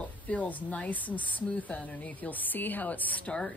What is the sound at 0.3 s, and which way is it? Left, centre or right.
Speech, centre.